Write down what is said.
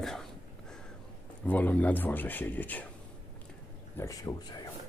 Wolą na dworze siedzieć, jak się ogrzeją.